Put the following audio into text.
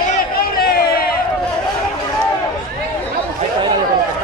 Ahí está, viejo.